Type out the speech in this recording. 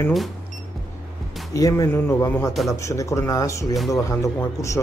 Menú, y en menú nos vamos hasta la opción de coordenadas, subiendo, bajando con el cursor.